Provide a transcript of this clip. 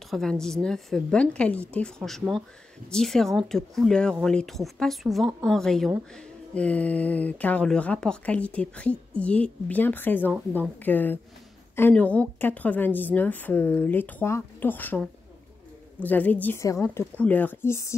99, bonne qualité, franchement, différentes couleurs, on les trouve pas souvent en rayon, car le rapport qualité-prix y est bien présent. Donc 1,99 € les trois torchons. Vous avez différentes couleurs. Ici,